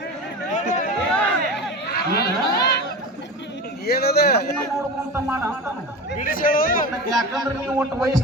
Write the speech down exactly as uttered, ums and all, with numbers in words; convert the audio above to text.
ಏನದ? ನೋಡ್ಕೊಂತ ಮಾಡ ಅಂತಾನ. ಬಿಡಿಸೇಳು. ಯಾಕಂದ್ರೆ ನೀವು ಒಟ್ಟು ವಯಸ್ಸು.